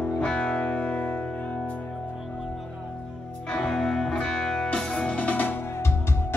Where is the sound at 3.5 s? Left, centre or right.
Centre.